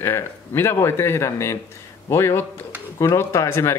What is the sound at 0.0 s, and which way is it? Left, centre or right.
Speech, left.